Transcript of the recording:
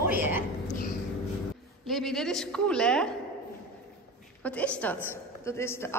Mooi, hè? Libby, dit is cool, hè? Wat is dat? Dat is de